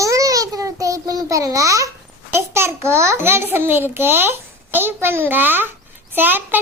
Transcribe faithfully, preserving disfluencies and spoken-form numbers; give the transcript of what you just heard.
நீங்களும் வீட்டில் ட்ரை பண்ணி பாருங்க. டேஸ்டா இருக்கும். சமையலுக்கு ட்ரை பண்ணுங்க, ஷேர்.